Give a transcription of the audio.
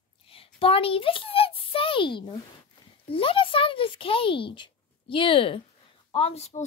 Bonnie, this is insane. Let us out of this cage. Yeah, I'm supposed